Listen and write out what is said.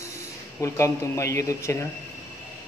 Welcome to my YouTube channel.